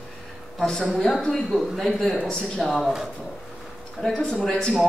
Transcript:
Pa sam mu ja tu i negde osvetljavala to. Rekla sam mu recimo.